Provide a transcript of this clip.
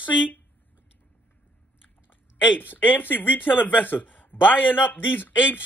Apes, AMC retail investors buying up these ape